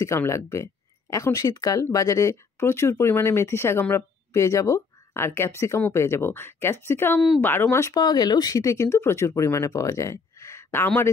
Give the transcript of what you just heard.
Capsicum লাগবে। এখন শীতকাল, বাজারে প্রচুর পরিমাণে মেথি শাক আমরা পেয়ে যাব, আর ক্যাপসিকামও পেয়ে যাব। ক্যাপসিকাম 12 মাস পাওয়া গেলেও শীতে কিন্তু প্রচুর পরিমাণে পাওয়া যায়। আমার।